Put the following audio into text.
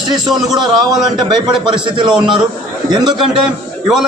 Industries వాళ్ళు కూడా రావాలంటే భయపడే పరిస్థితిలో ఉన్నారు. ఎందుకంటే ఇవాళ.